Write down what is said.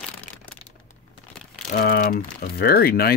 A very nice.